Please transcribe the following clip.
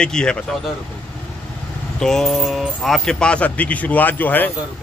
की है पसंद? 14 रुपये। तो आपके पास अद्धी की शुरुआत जो है?